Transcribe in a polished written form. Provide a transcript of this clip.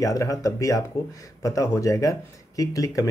याद रहा तब भी आपको पता हो जाएगा कि क्लिक।